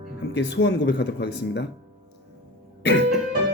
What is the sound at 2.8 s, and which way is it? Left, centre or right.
Speech, left.